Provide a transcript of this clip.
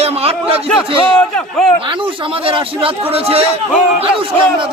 8টা জিতেছে। মানুষ আমাদের আশীর্বাদ করেছে, মানুষকে আমরা।